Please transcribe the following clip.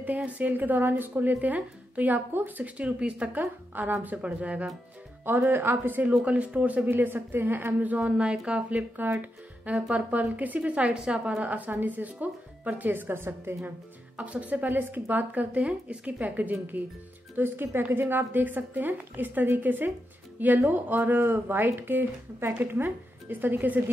हैं, सेल के दौरान इसको लेते हैं तो ये आपको 60 रुपीज़ तक का आराम से पड़ जाएगा। और आप इसे लोकल स्टोर से भी ले सकते हैं, अमेजोन, नायका, फ्लिपकार्ट, पर्पल, किसी भी साइट से आप आसानी से इसको परचेज कर सकते हैं। अब सबसे पहले इसकी बात करते हैं इसकी पैकेजिंग की। तो इसकी पैकेजिंग आप देख सकते हैं इस तरीके से येलो और वाइट के पैकेट में इस तरीके से।